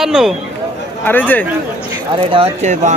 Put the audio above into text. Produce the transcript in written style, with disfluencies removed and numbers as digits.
আর এই যে, আর এটা হচ্ছে।